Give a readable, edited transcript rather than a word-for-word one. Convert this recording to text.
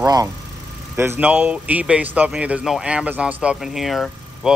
Wrong. There's no eBay stuff in here. There's no Amazon stuff in here. Well,